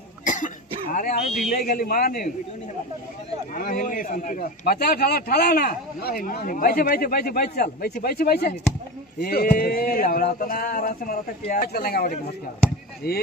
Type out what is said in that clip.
अरे आलू ढीले गेली माने बचाओ ठाला ठाला ना बैठे बैठे बैठे बैठ चल बैठे बैठे बैठे ए लवड़ा तो ना आराम से मारा था क्या चलेगा बड़े के मत। ए।